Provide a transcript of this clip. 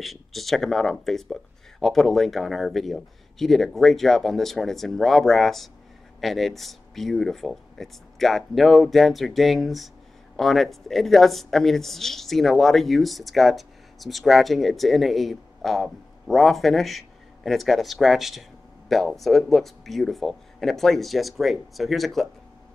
Just check him out on Facebook. I'll put a link on our video. He did a great job on this horn. It's in raw brass, and it's beautiful. It's got no dents or dings on it. It does, I mean, it's seen a lot of use. It's got some scratching. It's in a raw finish, and it's got a scratched bell. So it looks beautiful, and it plays just great. So here's a clip.